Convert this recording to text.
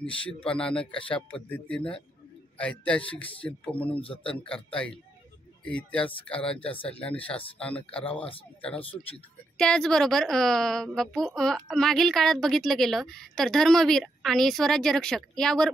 निश्चितपणानं कशा पद्धतीनं ऐतिहासिक शिल्प म्हणून जतन करता येईल हे इतिहासकारांच्या सल्ल्याने शासनानं करावं असं मी त्यांना सूचित करेन. त्याचबरोबर बापू, मागील काळात बघितलं गेलं तर धर्मवीर आणि स्वराज्य रक्षक यावर.